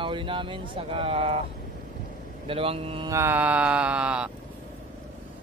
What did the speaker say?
Huli namin saka dalawang.